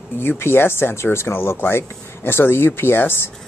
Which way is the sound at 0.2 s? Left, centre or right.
Left.